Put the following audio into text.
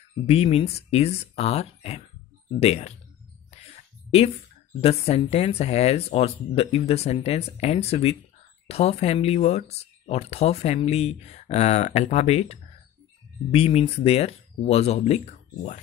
Be means is, are, am, there. If the sentence has or if the sentence ends with the family words or the family alphabet, be means there, was oblique were.